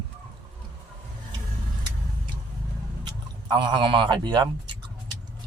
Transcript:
Anghang mga kaibigan.